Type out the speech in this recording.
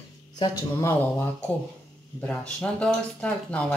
Sad ćemo malo ovako brašna dole staviti na ovaj.